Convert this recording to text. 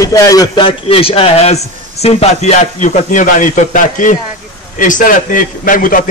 Eljöttek és ehhez szimpátiájukat nyilvánították ki, és szeretnék megmutatni.